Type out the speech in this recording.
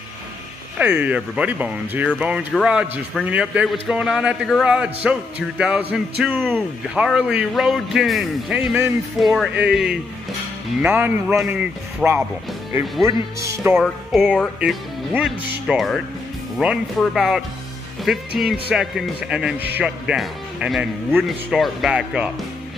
Hey everybody, Bones here, Bones Garage, just bringing the update what's going on at the garage. So, 2002 Harley Road King came in for a non-running problem. It wouldn't start, or it would start, run for about 15 seconds and then shut down, and then wouldn't start back up.